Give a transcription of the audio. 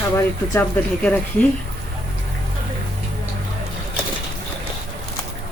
আবার একটু চাপ দিয়ে ঢেকে রাখি।